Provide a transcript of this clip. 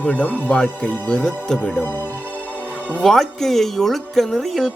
விடும், வாழ்க்கை வெறுத்துவிடும். வாழ்க்கையை ஒழுக்க நெறியில்.